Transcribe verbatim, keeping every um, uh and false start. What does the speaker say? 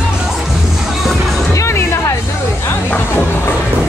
You don't even know how to do it. I don't even know how to do it.